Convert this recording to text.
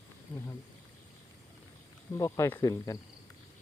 นะครับ บ่ค่อยขึ้นกัน